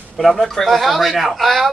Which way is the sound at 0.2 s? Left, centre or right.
Centre.